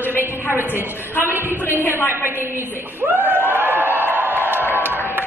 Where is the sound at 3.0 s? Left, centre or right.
Right.